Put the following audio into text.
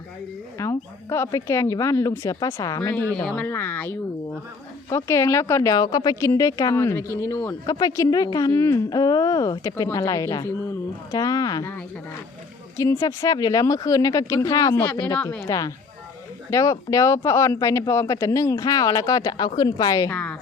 เอ้าก็เอาไปแกงอยู่บ้านลุงเสือป้าสาไม่ดีเหรอ มันหลายอยู่ ก็แกงแล้วก็เดี๋ยวก็ไปกินด้วยกัน จะไปกินที่นู่น ก็ไปกินด้วยกัน เออ จะเป็นอะไรล่ะ ฝีมือหนู จ้า ได้ค่ะได้ กินแซ่บๆอยู่แล้วเมื่อคืนนี้ก็กินข้าวหมดเป็นกระติกจ้าเดี๋ยวป้าออนไปเนี่ยป้าออนก็จะนึ่งข้าวแล้วก็จะเอาขึ้นไป ค่ะ